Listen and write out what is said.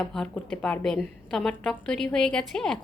ব্যবহার করতে পারবেন। তো আমার টক তৈরি হয়ে গেছে।